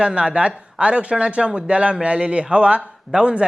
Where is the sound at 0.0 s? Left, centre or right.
Right.